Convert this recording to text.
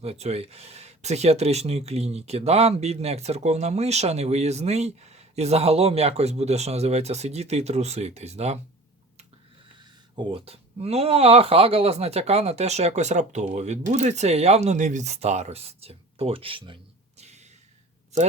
Цієї психіатричної клініки. Да? Бідний, як церковна миша, невиїзний, і загалом якось буде, що називається, сидіти і труситись. Да? От. Ну, а Хагалаз натяка на те, що якось раптово відбудеться, і явно не від старості. Точно ні. Це